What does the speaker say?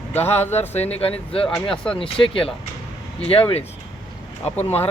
10,000 सैनिकांनी जर आम्ही असा निश्चय केला की यावेळेस आपण महाराष्ट्र.